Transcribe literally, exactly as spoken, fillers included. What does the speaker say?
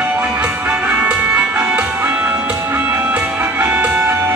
(no speech)